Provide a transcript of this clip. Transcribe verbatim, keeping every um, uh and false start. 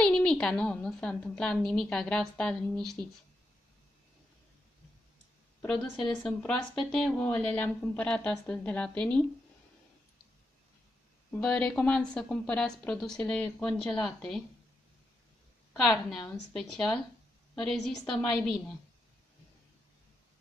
Nu-i nimica, nu, nu s-a întâmplat nimica grav, stați liniștiți. Produsele sunt proaspete, ouăle le-am cumpărat astăzi de la Penny. Vă recomand să cumpărați produsele congelate, carnea în special, rezistă mai bine.